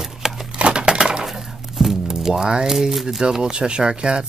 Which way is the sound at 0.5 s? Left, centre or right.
Right.